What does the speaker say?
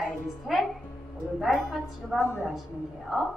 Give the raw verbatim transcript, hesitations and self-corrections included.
Side step, 오른발 터치로 마무리하시면 돼요.